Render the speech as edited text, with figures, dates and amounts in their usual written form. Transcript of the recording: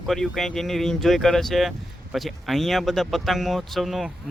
છોકરીઓ કંઈક એની એન્જોય કરે છે. પછી અહીંયા બધા પતંગ મહોત્સવનો.